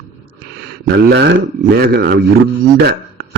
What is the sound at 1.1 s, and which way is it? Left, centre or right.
Speech, right.